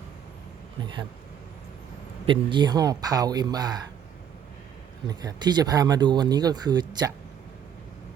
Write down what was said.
นะครับ เป็นยี่ห้อ p o w MR นะครับที่จะพามาดูวันนี้ก็คือจะ